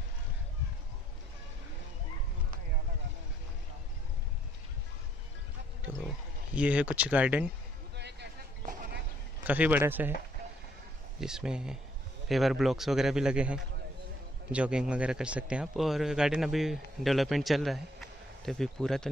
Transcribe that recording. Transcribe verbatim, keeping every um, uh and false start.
तो ये है कुछ गार्डन, काफ़ी बड़ा सा है, जिसमें पेवर ब्लॉक्स वगैरह भी लगे हैं, जॉगिंग वगैरह कर सकते हैं आप। और गार्डन अभी डेवलपमेंट चल रहा है तो अभी पूरा तो।